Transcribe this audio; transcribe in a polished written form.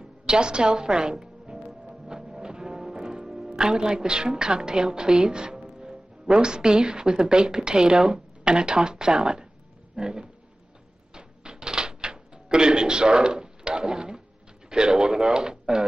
Just tell Frank. I would like the shrimp cocktail, please. Roast beef with a baked potato and a tossed salad. Good evening, sir. Madam. You care to order now?